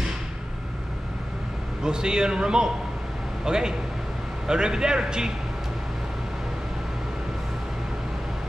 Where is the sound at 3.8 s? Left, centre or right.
Centre.